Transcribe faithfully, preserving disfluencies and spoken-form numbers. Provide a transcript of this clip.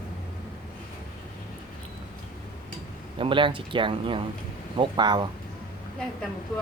ยามมื้อแลงสิแกงอิหยังหมกปลาบ่ แรกแต่หมกทั่ว